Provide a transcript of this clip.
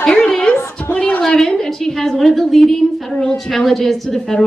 Here it is, 2011, and she has one of the leading federal challenges to the federal